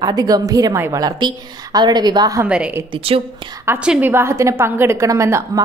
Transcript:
അതിഗംഭീരമായി വളർത്തി. അവരുടെ വിവാഹം വരെ എത്തിച്ചു. അച്ഛൻ വിവാഹത്തിന് പങ്കെടുക്കണമെന്ന്.